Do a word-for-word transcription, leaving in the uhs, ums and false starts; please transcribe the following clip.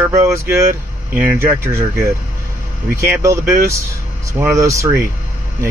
Turbo is good, your injectors are good. If you can't build a boost, it's one of those three.